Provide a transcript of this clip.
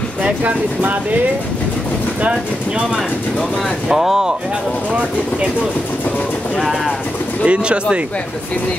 Second is Made. Third is Nyoman. Nyoman. Oh. We have the fourth is Ketut. Yeah. Interesting. The same name.